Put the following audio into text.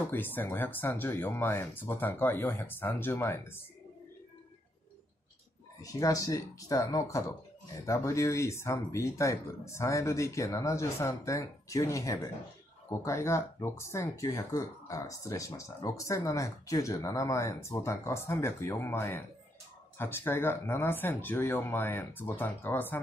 億1534万円、坪単価は430万円です。東北の角、WE3B タイプ 3LDK73.92 平米。5階が6900、あ、失礼しました。6797万円、坪単価は304万円。8階が7014万円、坪単価は